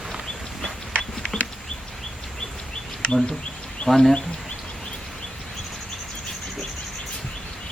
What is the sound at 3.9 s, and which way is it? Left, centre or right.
Speech, centre.